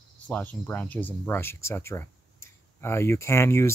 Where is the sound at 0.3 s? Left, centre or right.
Centre.